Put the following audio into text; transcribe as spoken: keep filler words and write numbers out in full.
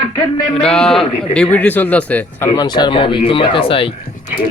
এটা ডিভিডি চলতেছে, সালমান শাহর মুভি তোমাকে চাই।